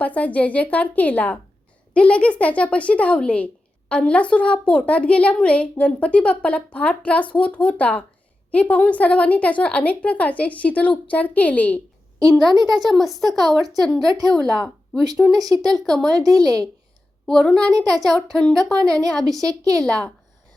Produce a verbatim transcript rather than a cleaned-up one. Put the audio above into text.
बाप्पाचा जय जयकार केला. ते लगेच त्याच्यापाशी धावले. अनलासूर हा पोटात गेल्यामुळे गणपती बाप्पाला फार त्रास होत होता. हे पाहून सर्वांनी त्याच्यावर अनेक प्रकारचे शीतल उपचार केले. इंद्राने त्याच्या मस्तकावर चंद्र ठेवला. विष्णूने शीतल कमळ दिले. वरुणाने त्याच्यावर थंड पाण्याने अभिषेक केला.